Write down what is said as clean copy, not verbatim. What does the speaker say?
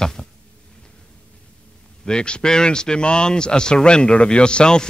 Suffer. The experience demands a surrender of yourself.